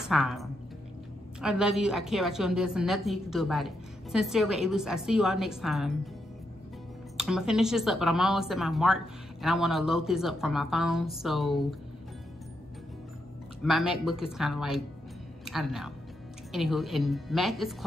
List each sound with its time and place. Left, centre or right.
0.1 s a woman's voice: centre
7.2 s a woman's voice: centre
13.7 s a woman's voice: centre